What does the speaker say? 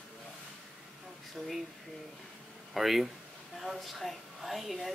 I'm sleepy. Are you? I was like, why you